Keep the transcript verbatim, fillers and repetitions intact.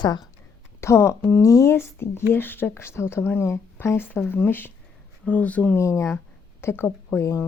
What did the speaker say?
To nie jest jeszcze kształtowanie państwa w myśl rozumienia tego pojęcia.